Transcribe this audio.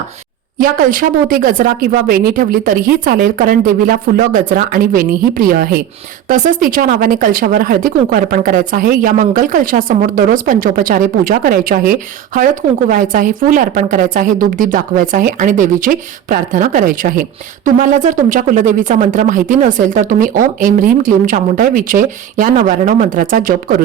या कलशाभोवती गजरा किंवा वेणी ठेवली तरीही चालेल, कारण देवीला फुलं, गजरा आणि वेणीही प्रिय आहे. तसंच तिच्या नावाने कलशावर हळदी कुंकू अर्पण करायचं आहे. या मंगल कलशासमोर दररोज पंचोपचारे पूजा करायची आहे, हळद कुंकू व्हायचं आहे, फूल अर्पण करायचं आहे, धूपदीप दाखवायचं आहे आणि देवीची प्रार्थना करायची आहे. तुम्हाला जर तुमच्या कुलदेवीचा मंत्र माहिती नसेल तर तुम्ही ओम एम ह्रीम क्लीम चामुंडाय विचे या नवार्णव मंत्राचा जप करू.